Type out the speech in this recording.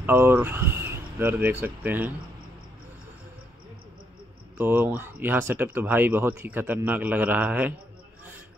और इधर देख सकते हैं। तो यह सेटअप तो भाई बहुत ही ख़तरनाक लग रहा है।